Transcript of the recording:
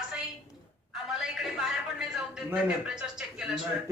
असंही आम्हाला इकडे बाहेर पण नाही जाऊन देत टेम्परेचर चेक केल्याशिवाय.